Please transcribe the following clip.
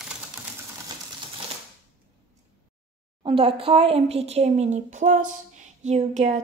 On the Akai MPK Mini Plus, you get